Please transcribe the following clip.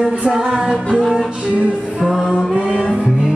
I put you from every.